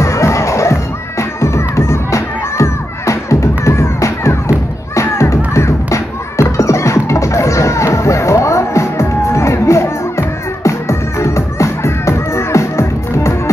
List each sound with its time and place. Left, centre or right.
0.0 s music: left